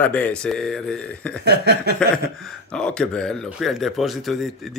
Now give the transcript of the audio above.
Beh, se... Oh, che bello, qui è il deposito di